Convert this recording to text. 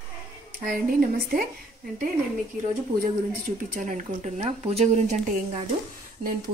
Hi అండి, నమస్తే. అంటే నేను మీకు ఈరోజు పూజ గురించి చూపించాలనుకుంటున్నా. పూజ గురించి అంటే ఏం కాదు, నేను.